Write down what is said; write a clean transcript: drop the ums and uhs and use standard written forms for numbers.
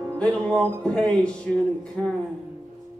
A little more patient and kind.